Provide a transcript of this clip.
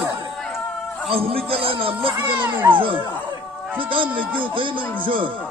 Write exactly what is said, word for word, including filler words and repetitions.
Ahulu kela na mlok kela nong jo. Khugam ne gyu toi nong jo.